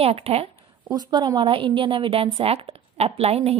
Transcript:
Act है उस पर हमारा Indian evidence act apply नहीं।